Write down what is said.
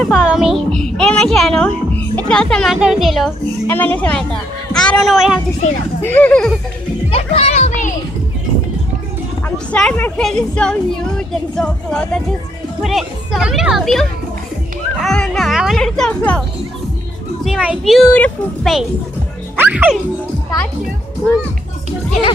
Follow me in my channel. It's called Samantha Rutilo and my name is Samantha. I don't know why I have to say that. Just follow me. I'm sorry my face is so huge and so close. I just put it so Want me to help you? No, I want it so close. See my beautiful face. Ah! Got you.